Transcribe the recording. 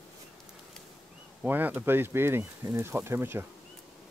Why aren't the bees bearding in this hot temperature?